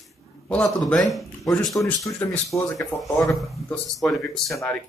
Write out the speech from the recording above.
Olá, tudo bem? Hoje eu estou no estúdio da minha esposa, que é fotógrafa, então vocês podem ver que o cenário aqui